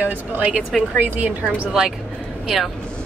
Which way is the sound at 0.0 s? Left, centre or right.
Right.